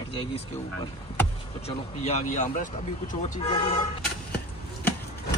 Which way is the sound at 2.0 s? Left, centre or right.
Left.